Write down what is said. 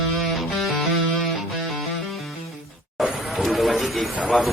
ผมสมาชิกเอกสามารถ